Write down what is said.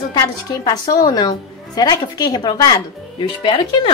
Resultado de quem passou ou não. Será que eu fiquei reprovado? Eu espero que não.